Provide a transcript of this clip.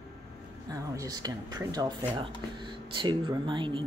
Now we're just going to print off our two remaining